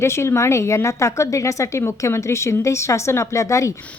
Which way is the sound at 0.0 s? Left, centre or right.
Left.